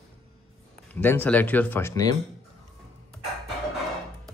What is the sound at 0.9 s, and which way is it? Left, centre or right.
A man's voice, centre.